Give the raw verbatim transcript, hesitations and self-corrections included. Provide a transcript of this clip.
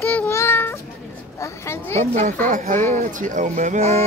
ثم في حياتي أو مماتي.